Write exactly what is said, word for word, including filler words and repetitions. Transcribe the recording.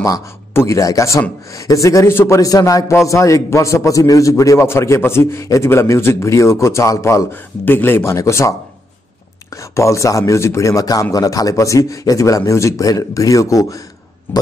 पुगिरहेका छन्। यसैगरी सुपरस्टार नायक पल शाह एक वर्षपछि म्युजिक भिडियोमा फर्किएपछि यति बेला म्युजिक भिडियोको चालपाल बेग्लै बनेको छ। पल शाह म्युजिक भिडियोमा काम गर्न थालेपछि यति बेला म्युजिक भिडियोको।